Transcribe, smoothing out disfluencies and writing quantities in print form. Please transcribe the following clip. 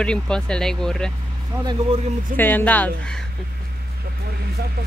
Corri un po' se lei corre. No, tengo paura che mi Sei andato. C'ho paura che mi salta.